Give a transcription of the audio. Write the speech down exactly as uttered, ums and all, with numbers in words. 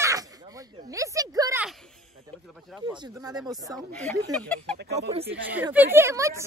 Me segura! Gente, do nada emoção, não tô entendendo. Qual foi o sentimento? Fiquei.